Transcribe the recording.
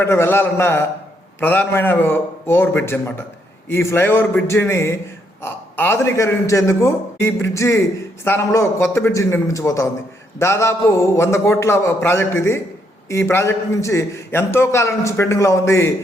వెళ్ళాలన్న ప్రధానమైన over bridge అనమాట. ఈ ఫ్లైఓవర్ బ్రిడ్జిని ఆధునీకరించేందుకు ఈ బ్రిడ్జి స్థానంలో కొత్త బ్రిడ్జి నిర్మించబోతా ఉంది. దాదాపు 100 కోట్ల ప్రాజెక్ట్ ఇది. ఈ ప్రాజెక్ట్ నుంచి ఎంతో కాలం నుంచి పెండింగ్లో ఉంది.